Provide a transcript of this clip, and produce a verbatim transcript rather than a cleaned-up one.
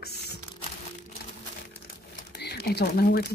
I don't know what to